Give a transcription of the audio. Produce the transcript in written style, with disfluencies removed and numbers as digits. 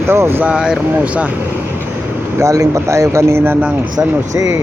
Ito sa Hermosa. Galing pa tayo kanina ng San Jose.